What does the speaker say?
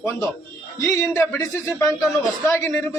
ಒಂದು ಈ ಹಿಂದೆ ಬಿಡಿಸಿಸಿ ಬ್ಯಾಂಕ್ ಅನ್ನು ಹೊಸದಾಗಿ.